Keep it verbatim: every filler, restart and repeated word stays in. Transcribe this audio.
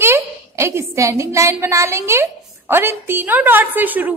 एक standing line बना लेंगे और इन तीनों डॉट से शुरू।